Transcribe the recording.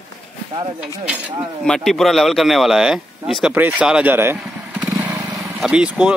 मट्टी पूरा लेवल करने वाला है। इसका प्राइस 4000 है। अभी इसको।